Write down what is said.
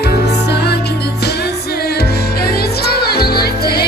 Stuck in the desert, and it's all like.